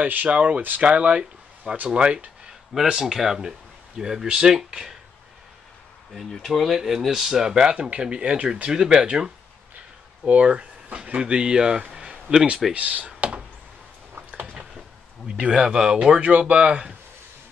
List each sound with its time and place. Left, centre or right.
0.0 s speech: right
0.6 s speech: right
0.8 s speech: right
2.7 s speech: centre
6.1 s speech: centre
11.9 s a sound: centre
12.7 s speech: right
15.2 s speech: centre